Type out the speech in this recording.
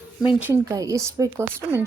ಮೆಣಸಿನ್ಕಾಯಿ ಎಷ್ಟು ಬೇಕೋ ಅಷ್ಟು.